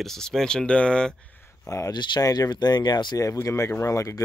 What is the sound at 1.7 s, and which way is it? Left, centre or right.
Speech, left.